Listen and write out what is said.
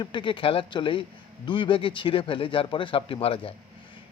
সাপটিকে খেলার চলেই দুই ভাগে ছিঁড়ে ফেলে, যার পরে সাপটি মারা যায়।